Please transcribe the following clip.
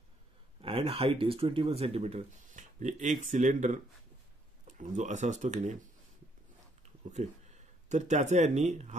And height is 21 centimeter. म्हणजे एक cylinder जो असा असतो की नाही, ओके, तर त्याचा यांनी हा.